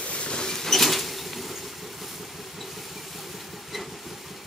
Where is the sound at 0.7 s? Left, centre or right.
Centre.